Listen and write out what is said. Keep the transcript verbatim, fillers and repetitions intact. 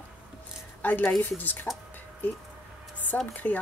Aglaé fait du scrap et Sab Créa.